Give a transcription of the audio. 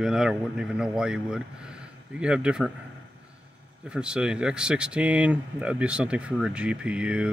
in that, or wouldn't even know why you would. You have different settings. X16, that would be something for a GPU.